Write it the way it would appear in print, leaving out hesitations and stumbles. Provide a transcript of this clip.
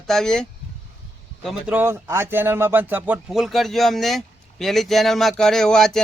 બતાવીએ. તો મિત્રો, આ ચેનલમાં પણ સપોર્ટ ફૂલ કરજો અમને. પેલી ચેનલમાં કરે એવો આ.